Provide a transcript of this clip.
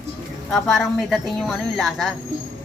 Parang may dating yung ano yung lasa.